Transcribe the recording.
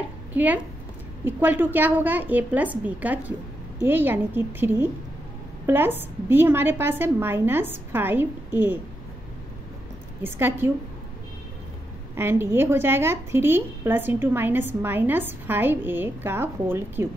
Clear? Equal to क्या होगा, ए plus B का क्यूब, ए यानी कि 3 प्लस बी हमारे पास है -5a इसका क्यूब, एंड ये हो जाएगा 3 plus into minus minus 5a का होल क्यूब।